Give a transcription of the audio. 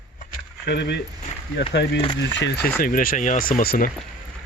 Şöyle bir yatay bir düz şeyini çeksene, güneşen yansımasını.